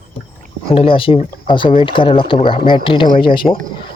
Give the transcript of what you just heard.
मंडळी, अशी असं वेट करायला लागतो बघा. बॅटरी ठेवायची अशी.